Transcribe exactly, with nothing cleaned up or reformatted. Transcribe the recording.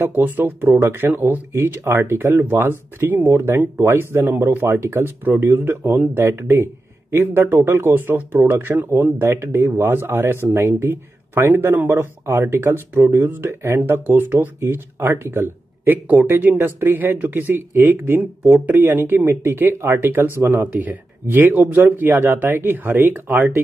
The cost of production of each article was three more than twice the number of articles produced on that day. If the total cost of production on that day was R S ninety, find the number of articles produced and the cost of each article. एक cottage industry है जो किसी एक दिन pottery यानी कि मिट्टी के आर्टिकल्स बनाती है। ये ऑब्जर्व किया जाता है कि हर एक आर्टिकल।